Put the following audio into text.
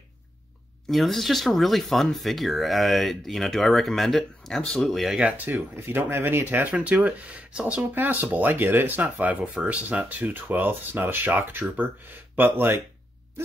You know, this is just a really fun figure. You know, do I recommend it? Absolutely, I got two. If you don't have any attachment to it, it's also a passable. I get it. It's not 501st. It's not 212th. It's not a shock trooper. But, like, this